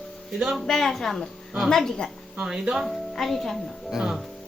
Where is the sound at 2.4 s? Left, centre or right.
Centre.